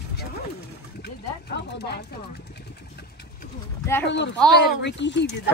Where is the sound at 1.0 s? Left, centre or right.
Left.